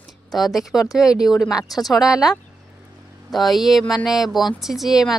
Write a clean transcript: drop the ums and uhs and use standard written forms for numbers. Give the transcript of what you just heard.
ତ ଦେଖିପାରୁଥିବେ, ଏଇଠି ଗୋଟେ ମାଛ ଛଡ଼ା ହେଲା। ତ ଇଏ ମାନେ ବଞ୍ଚିଛି ଏ।